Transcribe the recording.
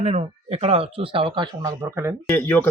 నేను ఎక్కడ చూసే అవకాశం నాకు దొరకలేదు. ఈ యొక్క.